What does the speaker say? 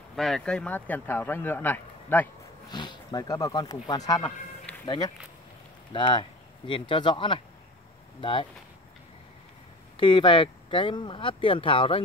Về cây mã tiền thảo roi ngựa này, đây, mời các bà con cùng quan sát nào. Đây nhé. Đây, nhìn cho rõ này. Đấy. Thì về cái mã tiền thảo roi